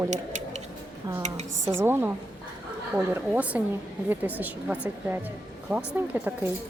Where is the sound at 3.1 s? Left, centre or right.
Centre.